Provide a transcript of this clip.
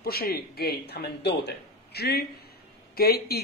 不是给他们读的，只给一。